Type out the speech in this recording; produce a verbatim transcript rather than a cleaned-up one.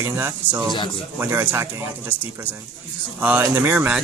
Deck, so Exactly. when they're attacking, I can just D-Prison. Uh, in the mirror match,